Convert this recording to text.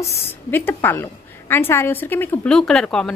With పళ్ళు. And sari వచ్చరికి మీకు blue colour combination.